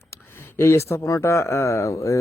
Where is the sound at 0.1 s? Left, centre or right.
Left.